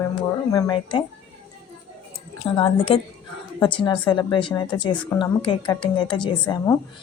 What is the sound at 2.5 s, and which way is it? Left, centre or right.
A woman's voice, centre.